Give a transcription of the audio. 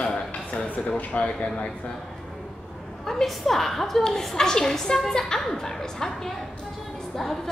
So they said they will try again later. I missed that. How did I miss that? Actually, Santa and Barry's had, yeah. How did I miss that?